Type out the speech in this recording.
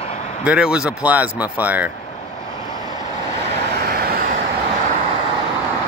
That it was a plasma fire.